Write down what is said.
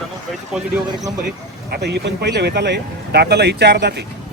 गाईची क्वालिटी वगैरे एक नंबर आहे. आता ही पण पहिल्या वेताला आहे, दाताला ही चार दाते.